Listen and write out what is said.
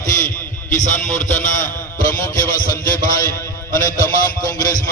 કિસાન મોરચાના પ્રમુખ એવા સંજયભાઈ અને તમામ કોંગ્રેસમાં.